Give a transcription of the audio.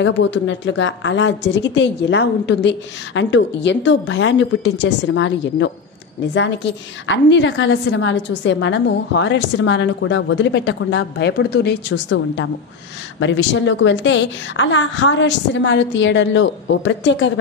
జరగబోతున్నట్లుగా, అలా జరిగితే ఎలా ఉంటుంది అంటూ ఎంతో భయాన్ని పుట్టించే సినిమాలు ఎన్నో. నిజానికి అన్ని రకాల సినిమాలు చూసే మనము హారర్ సినిమాలను కూడా వదిలిపెట్టకుండా భయపడుతూనే చూస్తూ ఉంటాము. మరి విషయంలోకి వెళ్తే అలా హారర్ సినిమాలు తీయడంలో ఓ ప్రత్యేక.